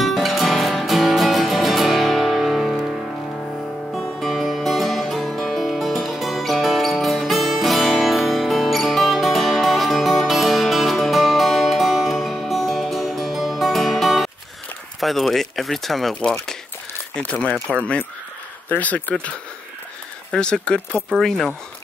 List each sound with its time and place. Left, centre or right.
0.0 s music: centre
3.9 s music: centre
15.0 s speech: centre
17.2 s speech: centre
20.2 s speech: centre